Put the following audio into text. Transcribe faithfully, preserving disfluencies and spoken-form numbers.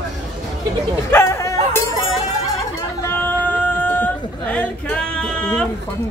Hello! Welcome!